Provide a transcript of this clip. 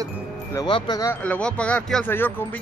Le voy a pagar aquí al señor con billete.